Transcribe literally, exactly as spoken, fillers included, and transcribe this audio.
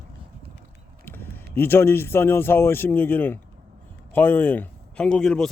이천이십사 년 사월 십육 일 화요일 한국일보.